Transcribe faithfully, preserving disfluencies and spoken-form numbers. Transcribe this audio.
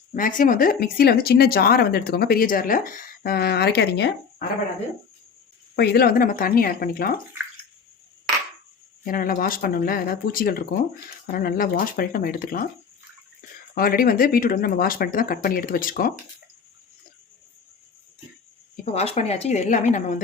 Maximum வந்து மிக்சியில் வந்து சின்ன ஜாரை வந்து எடுத்துக்கோங்க. பெரிய ஜாரில் அரைக்காதீங்க, அரைபடாது. இப்போ இதில் வந்து நம்ம தண்ணி ஆட் பண்ணிக்கலாம். ஏன்னா நல்லா வாஷ் பண்ணணும்ல, ஏதாவது பூச்சிகள் இருக்கும். அதனால் நல்லா வாஷ் பண்ணிவிட்டு நம்ம எடுத்துக்கலாம். ஆல்ரெடி வந்து பீட்ரூட் வந்து நம்ம வாஷ் பண்ணிட்டு தான் கட் பண்ணி எடுத்து வச்சுருக்கோம். இப்போ வாஷ் பண்ணியாச்சு. இது எல்லாமே நம்ம வந்து.